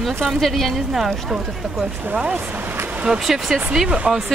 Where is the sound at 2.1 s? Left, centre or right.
Right.